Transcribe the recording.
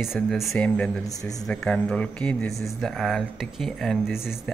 Is at the same time. This is the control key, this is the alt key, and this is the